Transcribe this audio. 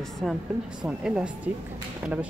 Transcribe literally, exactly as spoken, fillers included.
Simples, sont élastiques. أنا باش.